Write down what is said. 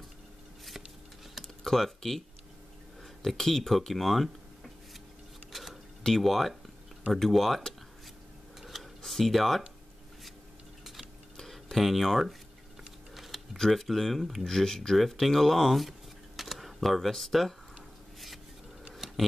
Klefki, the key Pokemon, Dewott, or Duat, Seedot, Panyard, Drifloon, just drifting along, Larvesta,